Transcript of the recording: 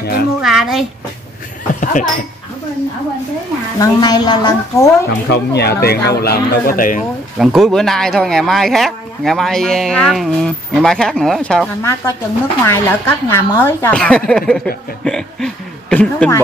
Đi mua gà đi. Ở bên thế nhà. Lần này là lần cuối. Làm không nhà tiền đâu làm, đâu có tiền. Lần cuối bữa nay thôi, ngày mai khác. Ngày mai khác nữa sao? Ngày mai coi chừng nước ngoài lỡ cất nhà mới cho bà. Nước ngoài.